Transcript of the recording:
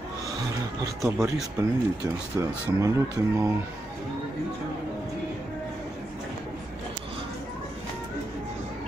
Аэропорта Борисполь, видите, стоят самолеты, мол.